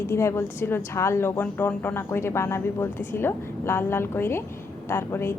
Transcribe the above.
দিদিভাই বলতেছিল ঝাল লবণ টনটনা কইরে বানাবি বলতেছিল, লাল লাল কইরে। তারপরে।